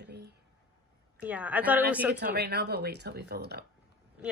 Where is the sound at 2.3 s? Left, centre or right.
Right.